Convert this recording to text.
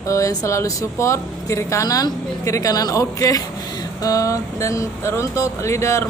Yang selalu support kiri kanan, kiri kanan oke. Dan teruntuk leader.